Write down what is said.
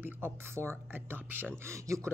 up for adoption. You could